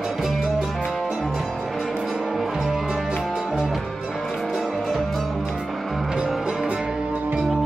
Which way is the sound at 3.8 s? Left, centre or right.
Centre.